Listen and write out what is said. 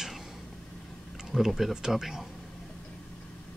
A little bit of topping.